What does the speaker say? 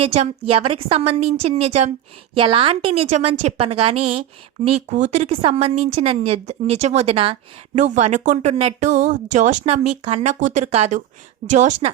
నిజం ఎవరికి సంబంధించిన నిజం, ఎలాంటి నిజం అని చెప్పాను కానీ నీ కూతురికి సంబంధించిన నిజం వదిన. నువ్వు అనుకుంటున్నట్టు జ్యోత్స్న మీ కన్న కూతురు కాదు. జ్యోత్స్న.